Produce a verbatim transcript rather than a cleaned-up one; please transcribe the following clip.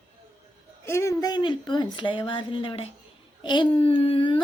ഇതെന്താ ഈ നിൽപ്പ് മനസ്സിലായോ? വാതിലിന്റെ അവിടെ എന്നും.